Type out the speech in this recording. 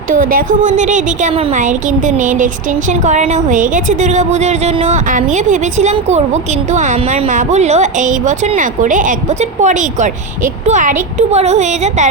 তো দেখো বন্ধুরা, এদিকে আমার মায়ের কিন্তু নেল এক্সটেনশন করানো হয়ে গেছে দুর্গাপুজোর জন্য। আমিও ভেবেছিলাম করব, কিন্তু আমার মা বলল এই বছর না করে এক বছর পরেই কর, একটু আরেকটু বড় হয়ে যা।